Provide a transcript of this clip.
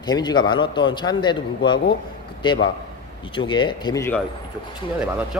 데미지가 많았던 차인데도 불구하고 그때 막 이쪽에 데미지가 이쪽 측면에 많았죠.